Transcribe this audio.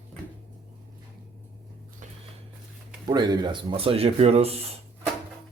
Buraya da biraz masaj yapıyoruz.